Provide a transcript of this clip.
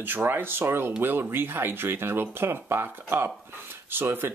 The dry soil will rehydrate and it will plump back up. So if it